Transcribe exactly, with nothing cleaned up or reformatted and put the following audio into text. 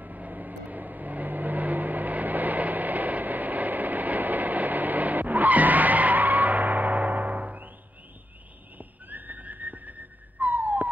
(no speech)